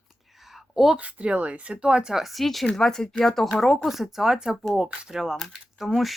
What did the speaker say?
Обстріли. Ситуація січень 25-го року, ситуація по обстрілам. Тому